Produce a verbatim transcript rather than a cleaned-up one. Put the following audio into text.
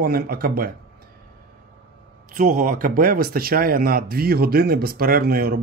А К Б. Цього А К Б вистачає на дві години безперервної роботи.